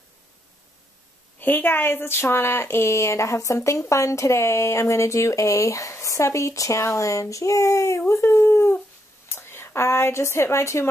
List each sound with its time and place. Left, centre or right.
1.4 s speech: left
8.1 s a woman's voice: left